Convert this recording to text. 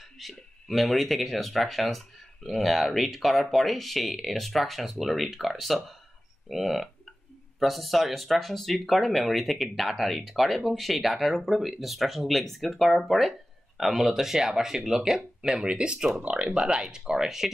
Memory থেকে instructions read করার পরে সেই ইনস্ট্রাকশনসগুলো রিড করে। So processor instructions read করে, মেমোরি থেকে ডাটা রিড করে এবং সেই ডাটার উপরে ইনস্ট্রাকশনসগুলো এক্সিকিউট করার পরে মূলত সে আবার সেগুলোকে মেমোরিতে স্টোর করে বা রাইট করে। সেটি।